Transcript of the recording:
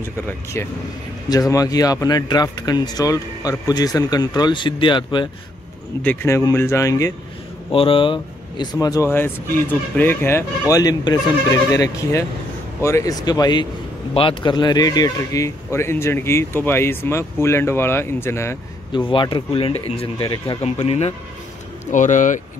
कर रखी है, जैसे कि आपने ड्राफ्ट कंट्रोल और पोजीशन कंट्रोल सीधे हाथ पे देखने को मिल जाएंगे। और इसमें जो है इसकी जो ब्रेक है oil impression break दे रखी है। और इसके भाई बात कर लें रेडिएटर की और इंजन की, तो भाई इसमें कूलेंट वाला इंजन है, जो water coolant engine दे रखा है कंपनी ने। और।